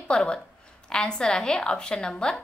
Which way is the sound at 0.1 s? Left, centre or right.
Centre.